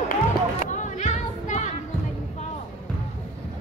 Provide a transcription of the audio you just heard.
Now stop. You're gonna make me fall.